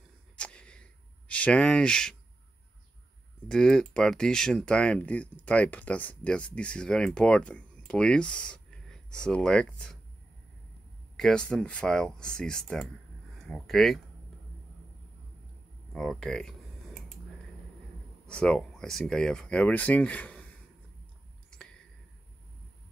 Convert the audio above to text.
Change the partition type. This is very important. Please select custom file system. Okay. Okay. So I think I have everything.